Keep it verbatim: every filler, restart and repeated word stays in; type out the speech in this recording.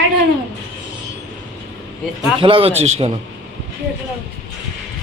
তুই খেলা করছিস কেন?